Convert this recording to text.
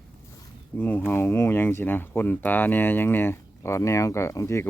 งูเห่างูหยังสินะพ่นตาแหน่หยังแหน่ตอดแนวก็บางทีก็